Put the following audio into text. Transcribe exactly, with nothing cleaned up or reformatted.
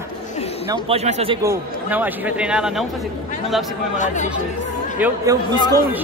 Não pode mais fazer gol. Não, a gente vai treinar ela não fazer gol. Não dá pra você comemorar desse jeito. Eu, eu me escondi.